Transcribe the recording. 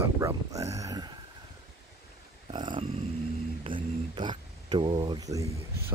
That ramp there, and then back towards the